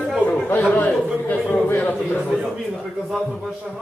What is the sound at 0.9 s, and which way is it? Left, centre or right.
Speech, centre.